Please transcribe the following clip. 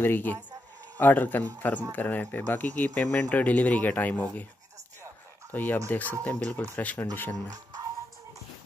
Delivery की order confirm करने पे, बाकी की पेमेंट डिलीवरी के टाइम होगी। तो ये आप देख सकते हैं बिल्कुल फ्रेश कंडीशन में।